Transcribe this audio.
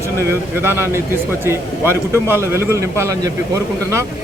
విధానాన్ని తీసుకొచ్చి వారి కుటుంబాల్లో వెలుగులు నింపాలని చెప్పి కోరుకుంటున్నాం.